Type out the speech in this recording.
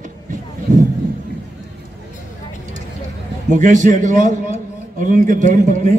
मुकेश जी अग्रवाल और उनके धर्मपत्नी।